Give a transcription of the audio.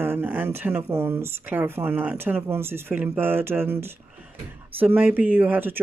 And Ten of Wands, clarifying that. Ten of Wands is feeling burdened. So maybe you had a